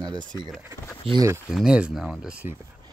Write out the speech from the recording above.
Da se igra. Jeste, ne zna on da se igra.